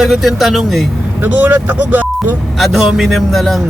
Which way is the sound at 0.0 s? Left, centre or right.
Centre.